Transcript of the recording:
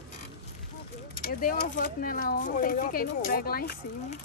Eu dei uma volta nela ontem e fiquei no prego lá em cima.